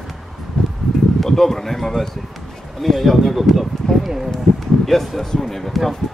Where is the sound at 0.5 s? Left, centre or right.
Left.